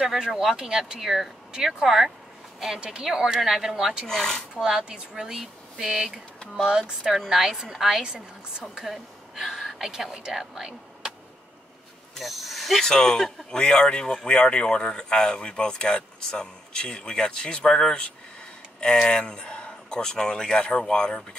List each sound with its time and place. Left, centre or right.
0.3 s speech: centre
4.1 s speech: centre
4.6 s a woman's voice: centre
12.2 s speech: centre
12.8 s speech: centre
19.0 s speech: left